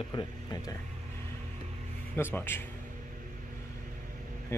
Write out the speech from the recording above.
Put it right there. This much.